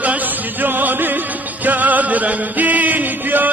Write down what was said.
اشک جاری کرد رنگین.